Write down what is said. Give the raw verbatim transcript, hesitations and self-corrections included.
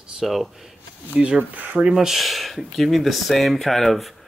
So these are pretty much give me the same kind of